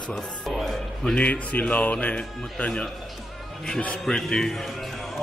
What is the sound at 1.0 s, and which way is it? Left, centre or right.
Speech, left.